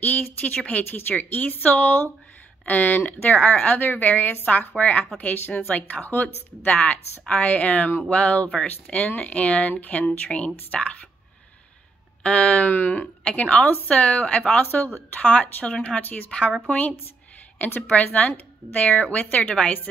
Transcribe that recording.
TeacherPay Teacher Easel, and there are other various software applications like Kahoot that I am well versed in and can train staff. I've also taught children how to use PowerPoint and to present with their devices.